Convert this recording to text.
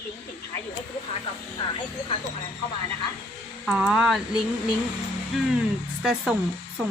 ลิงก์สินค้าอยู่ให้คุณลูกค้ากับให้คุณลูกค้าส่งอะไรเข้ามานะคะ อ๋อ ลิงก์ แต่ส่ง